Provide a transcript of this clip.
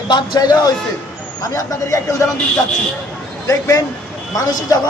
বাদ দেওয়া হয়েছে। আমি আপনাদেরকে একটা উদাহরণ দিতে চাচ্ছি। দেখবেন মানুষের যখন